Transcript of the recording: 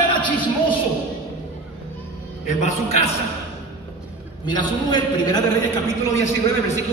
Era chismoso. Él va a su casa, mira a su mujer, Primera de Reyes capítulo 19, versículo